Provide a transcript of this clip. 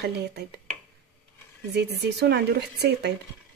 خليه يطيب. زيت الزيتون غنديرو حتى يطيب.